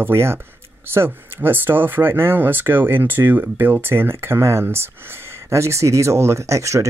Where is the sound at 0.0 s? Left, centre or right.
Right.